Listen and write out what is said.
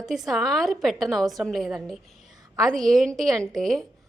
ప్రతిసారి పెట్టనవసరం లేదండి. అది ఏంటి అంటే.